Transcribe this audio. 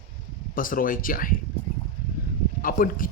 पसरवायची आहे. आपण.